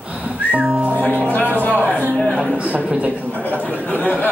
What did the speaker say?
So predictable.